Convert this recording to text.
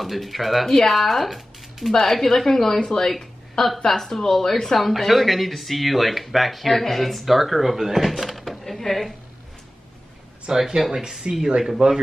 Did you try that? Yeah, but I feel like I'm going to like a festival or something. I feel like I need to see you like back here because it's darker over there. Okay. So I can't like see like above